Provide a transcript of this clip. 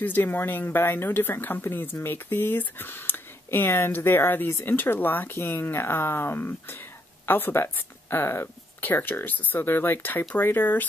Tuesday morning, but I know different companies make these, and they are these interlocking alphabets characters. So they're like typewriter.